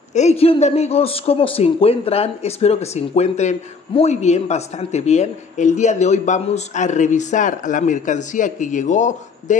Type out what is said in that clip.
Hey, ¿qué onda amigos? ¿Cómo se encuentran? Espero que se encuentren muy bien, bastante bien. El día de hoy vamos a revisar la mercancía que llegó de